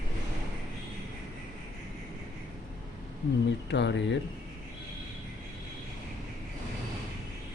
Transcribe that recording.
মিটারের।